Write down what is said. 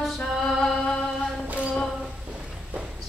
Sarka.